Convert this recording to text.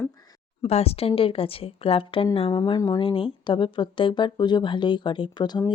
বাস স্ট্যান্ডের কাছে। ক্লাবটার নাম আমার মনে নেই, তবে প্রত্যেকবার পুজো ভালোই করে। প্রথম।